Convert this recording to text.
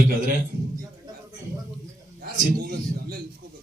ಬೇಕಾದ್ರೆ.